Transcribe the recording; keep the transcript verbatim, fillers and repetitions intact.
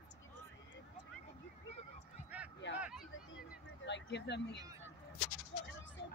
To get to school on time, then you created a time. Yeah. So that they know where they're Like, give them the incentive. Well, and also.